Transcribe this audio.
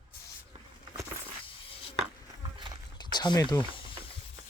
참외도.